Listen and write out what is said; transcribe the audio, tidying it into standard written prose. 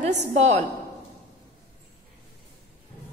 This ball.